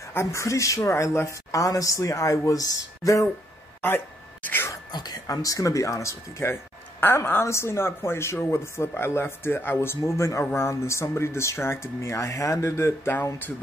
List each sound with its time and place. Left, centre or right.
0.1 s a woman's voice: left
4.5 s a sound: left
5.2 s speech: left